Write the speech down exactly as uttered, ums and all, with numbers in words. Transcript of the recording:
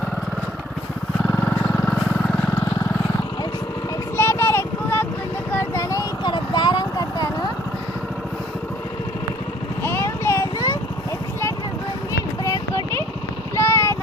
Accelerator ఎక్కువగా గుంజకూడదని ఇక్కడ దారం కట్టాను. ఏం లేదు, ఎక్సిలేటర్ గుంజి బ్రేక్ కొట్టి స్లో.